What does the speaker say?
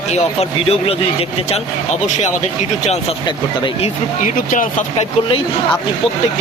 এই অফার ভিডিওগুলো যদি দেখতে চান, অবশ্যই আমাদের YouTube channel subscribe করতে হবে। YouTube channel subscribe করলেই আপনি প্রত্যেক